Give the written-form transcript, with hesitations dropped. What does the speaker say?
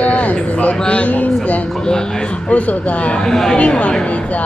And the beans, and also the green one is.